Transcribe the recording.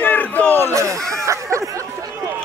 Pierdolę!